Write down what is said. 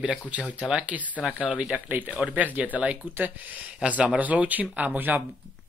Tak určitě hoďte like, jestli jste na kanálu, tak dejte odběr, sdílejte, lajkujte. Já se s vámi rozloučím a možná.